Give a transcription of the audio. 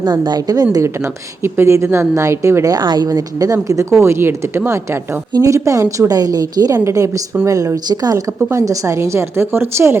നന്നായിട്ട് വെന്ത് കിട്ടണം. ഇപ്പോൾ ഇത് നന്നായിട്ട് ഇവിടെ ആയി വന്നിട്ടുണ്ട്. നമുക്കിത് കോരിയെടുത്തിട്ട് മാറ്റാട്ടോ. ഇനി ഒരു പാൻ ചൂടായിലേക്ക് 2 ടേബിൾ സ്പൂൺ വെള്ളമൊഴിച്ച് 1/4 കപ്പ് പഞ്ചസാരയും ചേർത്ത് കുറച്ച്.